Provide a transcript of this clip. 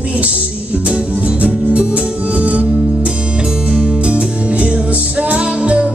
Me see inside.